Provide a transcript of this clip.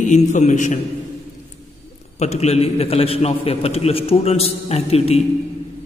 Information, particularly the collection of a particular student's activity.